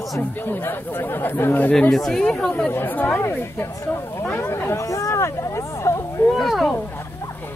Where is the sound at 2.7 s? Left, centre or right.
Left.